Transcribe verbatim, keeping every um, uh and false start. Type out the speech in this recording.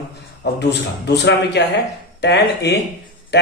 अब दूसरा दूसरा में क्या है, टेन ए।